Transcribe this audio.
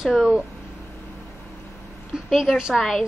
To bigger size.